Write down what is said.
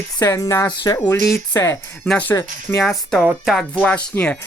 Nasze ulice, nasze miasto, tak właśnie.